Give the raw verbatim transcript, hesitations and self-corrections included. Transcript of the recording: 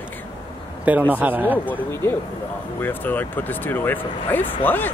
They don't know how to act. What do we do? We have to like put this dude away for life? What?